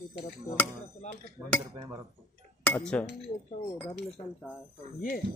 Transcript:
मंदिर पे भरतपुर। अच्छा। ये।